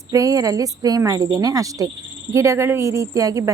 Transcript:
ಸ್ಪ್ರೇಯರಲ್ಲಿ spray ಮಾಡಿದ್ದೇನೆ ಅಷ್ಟೇ. ಗಿಡಗಳು ಈ ರೀತಿಯಾಗಿ.